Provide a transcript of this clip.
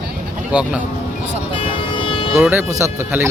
বক না, গরুটাই 75 খালি।